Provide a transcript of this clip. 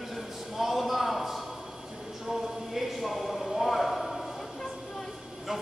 In small amounts to control the pH level in the water. No.